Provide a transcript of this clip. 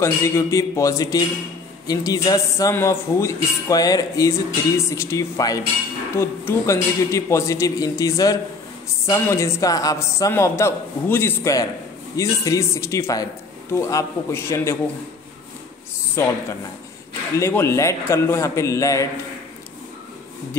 Consecutive positive integer sum of whose square is 365। तो two consecutive positive integer sum जिसका आप sum of the whose square is 365। तो आपको question देखो solve करना है। देखो लेट कर लो यहाँ पे, लेट।